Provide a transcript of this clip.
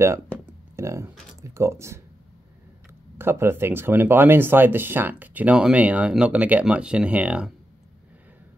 Up, you know, we've got a couple of things coming in, but I'm inside the shack. Do you know what I mean? I'm not going to get much in here.